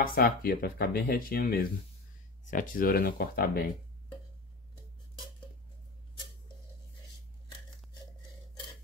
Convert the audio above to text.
Passar aqui, ó, pra ficar bem retinho mesmo. Se a tesoura não cortar bem.